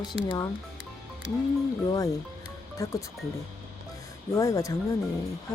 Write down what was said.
보시면 요 아이 다크 초콜릿. 요 아이가 작년에